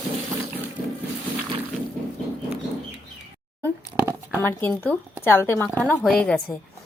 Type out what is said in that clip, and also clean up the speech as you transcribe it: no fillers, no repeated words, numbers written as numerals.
আমার কিন্তু চালতে মাখানো হয়ে গেছে।